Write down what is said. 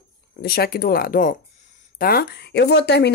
Vou deixar aqui do lado, ó, tá? Eu vou terminar.